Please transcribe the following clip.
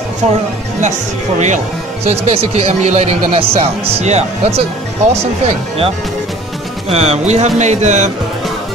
For NES, for real. So it's basically emulating the NES sounds. Yeah. That's an awesome thing. Yeah. We have made.